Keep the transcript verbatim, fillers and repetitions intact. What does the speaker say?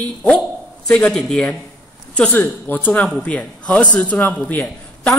哦，这个点点就是我重量不变，何时重量不变？当